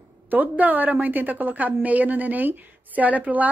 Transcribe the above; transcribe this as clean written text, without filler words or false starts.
Toda hora a mãe tenta colocar meia no neném, você olha pro lado.